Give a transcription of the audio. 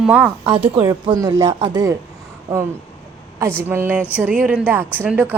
ഉമ്മ, അത് കുഴപ്പമൊന്നുമില്ല, അത് അജ്മലിന് ചെറിയൊരു എന്താ ആക്സിഡൻ്റൊക്കെ.